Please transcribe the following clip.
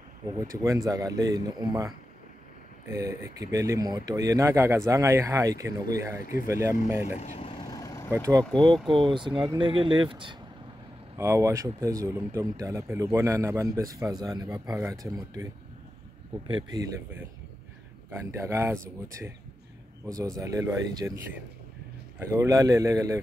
Ukuthi kwenzakaleni uma egibela imoto. Yena-ke akazange ayihike nokuyihike, ivele yammela nje. Kwathiwa, "Gogo, singakunika i-lift?" Hawu, washo phezulu umuntu omdala, phela ubona nabantu besifazane baphakathi emotweni, kuphephile vele. Kanti akazi ukuthi uzozalelwa yinje endlini. Ake ulalele-ke le.